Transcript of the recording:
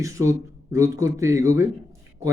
স্রোত রোধ করতে এগোবে।